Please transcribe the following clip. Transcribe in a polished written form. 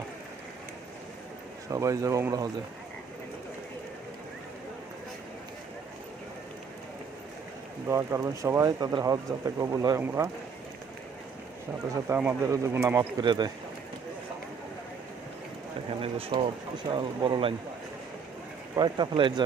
সবাই যাবে উমরা হজে। দোয়া করবেন সবাই তাদের হজ যাতে কবুল হয় উমরা, সাথে সাথে আমাদেরও যে গুনাহ মাফ করে দেয়। এখানে যে সব বিশাল বড় লাইন, কয়েকটা ফ্লাইট যাবে।